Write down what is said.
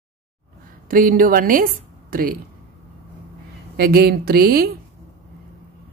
3 into 1 is 3. Again 3.